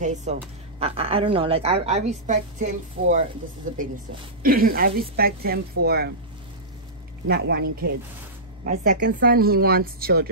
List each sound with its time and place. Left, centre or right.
0.0 s a woman's voice: right
7.2 s a woman's voice: right